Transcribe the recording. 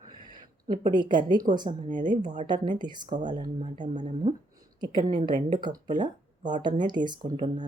ఇప్పుడు ఈ కర్రీ కోసం అనేది వాటర్ని తీసుకోవాలన్నమాట మనము. ఇక్కడ నేను 2 కప్పుల వాటర్నే తీసుకుంటున్నాను.